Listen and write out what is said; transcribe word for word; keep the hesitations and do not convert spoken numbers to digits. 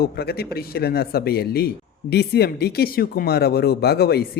ಪ್ರಗತಿ ಪರಿಶೀಲನಾ ಸಭೆಯಲ್ಲಿ DCM DK Shivakumar ಅವರು ಭಾಗವಹಿಸಿ.